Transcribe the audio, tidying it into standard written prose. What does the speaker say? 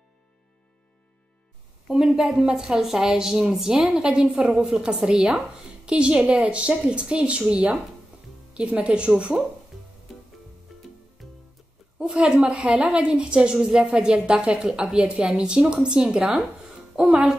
ومن بعد ما تخلط العجين مزيان غادي نفرغو في القصريه. كيجي على هذا الشكل ثقيل شوية كيف ما كتشوفوا. وفي هذه المرحلة غادي نحتاجو زلافه ديال الدقيق الأبيض فيها 250 غرام ومعلقة.